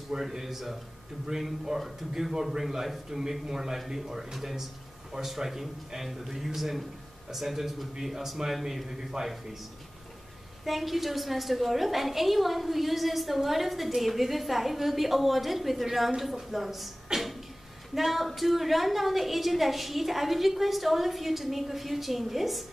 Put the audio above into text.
Word is to bring or to give or bring life, to make more lively or intense or striking, and the use in a sentence would be a smile may vivify a face. Thank you, Toastmaster Gaurav, and anyone who uses the word of the day, vivify, will be awarded with a round of applause. Now, to run down the agenda sheet, I would request all of you to make a few changes.